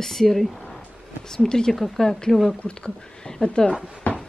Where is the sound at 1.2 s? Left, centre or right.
Centre.